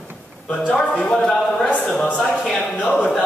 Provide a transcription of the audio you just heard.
But Dorothy, what about the rest of us? I can't know without.